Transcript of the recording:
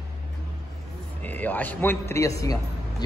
Eu acho muito tri assim, ó.